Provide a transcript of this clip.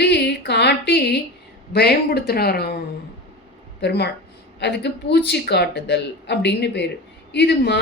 காட்டி பயம்படுத்துறாராம் பெருமாள். அதுக்கு பூச்சி காட்டுதல் அப்படின்னு பேர். இது.